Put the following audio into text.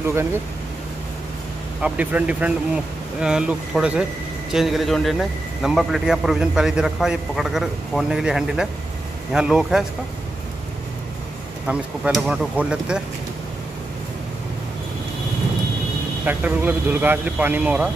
Look है इनकी। आप different different look थोड़े से चेंज करें जॉन डियर ने। नंबर प्लेट यहाँ प्रोविजन पहले ही दे रखा है, ये पकड़ कर खोलने के लिए हैंडल है, यहाँ लॉक है इसका। हम इसको पहले बोनट को खोल लेते हैं। ट्रैक्टर बिल्कुल अभी धुल गया, इसलिए पानी में हो रहा।